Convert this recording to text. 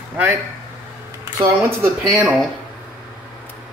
Right? So I went to the panel.